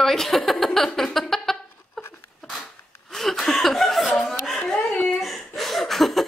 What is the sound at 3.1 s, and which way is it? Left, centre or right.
Chuckle, centre.